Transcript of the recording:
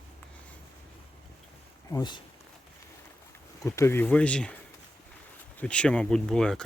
Ось кутові вежі. Тут ще, мабуть, була якась.